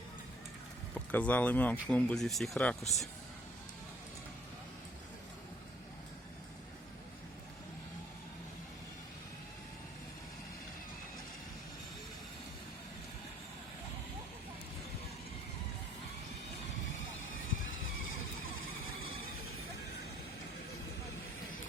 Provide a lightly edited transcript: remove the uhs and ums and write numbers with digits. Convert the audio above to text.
Показали ми вам шлумбу зі всіх ракурсів.